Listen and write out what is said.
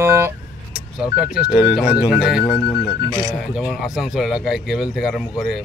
সরকার চেষ্টা করছে আমাদের এখানে, যেমন আসানসোল এলাকায় কেবল থেকে আরম্ভ করে।